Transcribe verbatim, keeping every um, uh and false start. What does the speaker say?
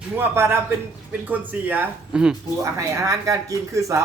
งัวปลาดำเป็นเป็นคนเสีย ผู้ให้อาหารการกินคือสาว